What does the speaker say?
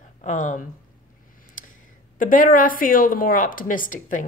The better I feel, the more optimistic things